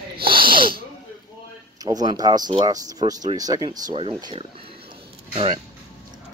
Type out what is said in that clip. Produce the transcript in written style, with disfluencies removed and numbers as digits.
Hopefully I'm past the first 3 seconds, so I don't care. Alright.